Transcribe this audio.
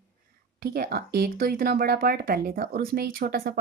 ठीक है, एक तो इतना बड़ा पार्ट पहले था और उसमें एक छोटा सा।